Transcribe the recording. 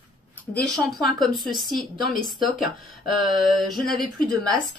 Des shampoings comme ceci dans mes stocks. Je n'avais plus de masque.